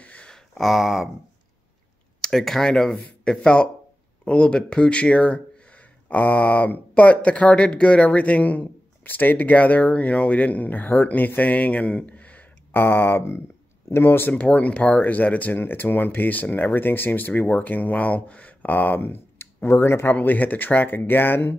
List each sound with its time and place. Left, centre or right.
0.0 s a sound: centre
0.6 s a sound: centre
2.2 s speech: centre; by 12.8 s left
12.8 s speech: left
14.4 s speech: centre; by 20.2 s left
20.2 s speech: left